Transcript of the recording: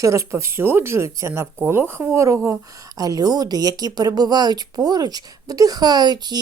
Що розповсюджуються навколо хворого, а люди, які перебувають поруч, вдихають їх.